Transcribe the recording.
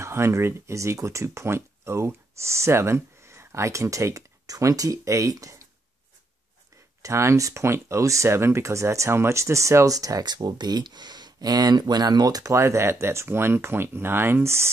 100 is equal to 0.07. I can take 28 times 0.07 because that's how much the sales tax will be. And when I multiply that, that's 1.9.